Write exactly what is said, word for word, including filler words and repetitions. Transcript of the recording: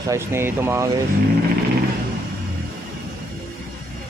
Size nito mga guys.